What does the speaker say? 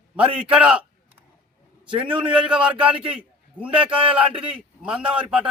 మరి ఇక్కడ చెన్నూరు నియోజకవర్గానికి గుండెకాయ లాంటిది మందమర్రి పట్టణం.